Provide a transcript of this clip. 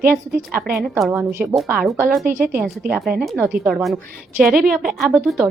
ત્યાં સુધી જ આપણે એને તળવાનું છે. બહુ કાળું કલર થઈ જાય ત્યાં સુધી આપણે એને નથી તળવાનું. જ્યારે બી આપણે આ બધું તળી